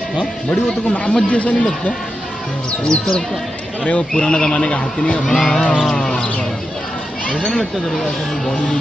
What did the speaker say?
हाँ, बड़ी वो तो महमद जैसा नहीं लगता उस तरफ का। अरे वो पुराना जमाने का हाथी नहीं का? हाँ। ऐसा नहीं लगता तेरे को, ऐसा बॉडी?